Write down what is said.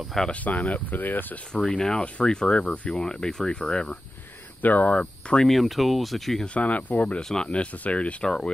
Of how to sign up for this. It's free now. It's free forever if you want it to be free forever. There are premium tools that you can sign up for, but it's not necessary to start with.